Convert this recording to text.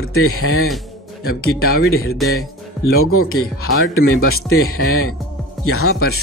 करते हैं, जबकि टाविड हृदय लोगों के हार्ट में बसते हैं। यहाँ पर।